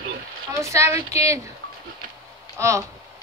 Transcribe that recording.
I'm a savage kid.